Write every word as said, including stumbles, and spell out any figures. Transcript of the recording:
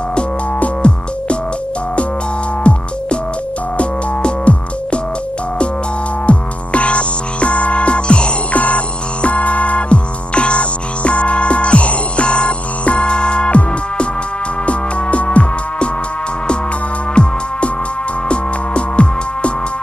(no speech)